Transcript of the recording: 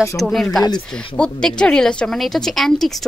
স্টোনের কাজ, প্রত্যেকটা রিয়েল স্টোন, মানে এটা হচ্ছে অ্যান্টিক।